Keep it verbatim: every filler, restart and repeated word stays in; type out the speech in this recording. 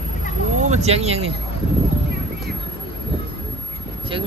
โอ้มันเสียงเอียงนี่ เสียง